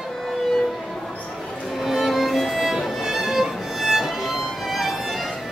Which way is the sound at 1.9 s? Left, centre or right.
Centre.